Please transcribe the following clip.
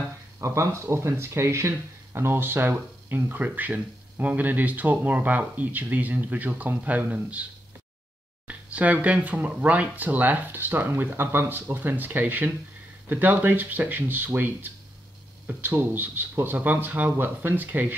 Advanced authentication and also encryption. And what I'm going to do is talk more about each of these individual components. So going from right to left, starting with advanced authentication, the Dell Data Protection Suite of tools supports advanced hardware authentication.